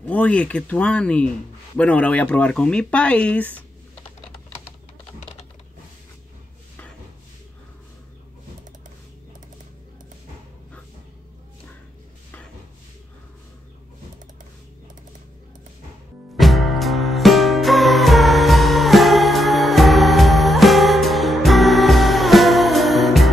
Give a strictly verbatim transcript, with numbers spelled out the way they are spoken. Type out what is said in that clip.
Oye, qué tuani. Bueno, ahora voy a probar con mi país.